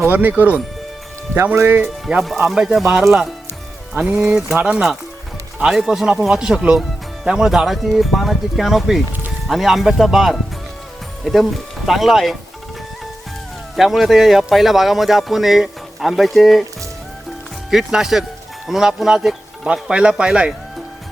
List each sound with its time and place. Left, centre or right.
0.1 s speech: right
1.5 s speech: right
2.0 s speech: centre
3.9 s speech: centre
11.9 s speech: centre
13.7 s speech: centre
17.7 s speech: centre